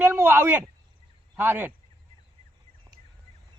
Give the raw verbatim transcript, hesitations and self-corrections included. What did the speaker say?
મેલ, હું આવું હેડ. હારું હેડ.